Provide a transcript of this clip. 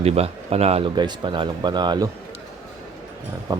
Di ba? Panalo guys, panalong panalo. Ayan.